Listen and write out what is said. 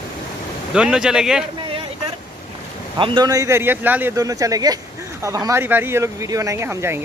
दोनों चले गए, हम दोनों इधर ही है फिलहाल, ये दोनों चले गए। अब हमारी बारी, ये लोग वीडियो बनाएंगे, हम जाएंगे।